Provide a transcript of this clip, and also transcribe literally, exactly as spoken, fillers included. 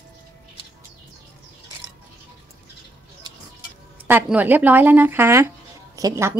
ตัดหนวดเรียบร้อยแล้วนะคะ เคล็ดลับ